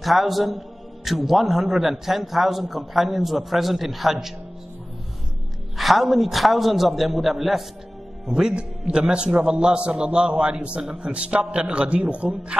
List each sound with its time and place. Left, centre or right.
0.0 s a man's voice: centre
5.8 s a man's voice: centre
8.3 s a man's voice: centre; by 12.3 s right